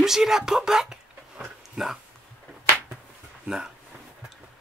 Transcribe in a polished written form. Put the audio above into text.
You see that putback? Nah. Nah.